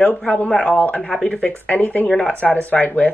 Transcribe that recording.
No problem at all. I'm happy to fix anything you're not satisfied with.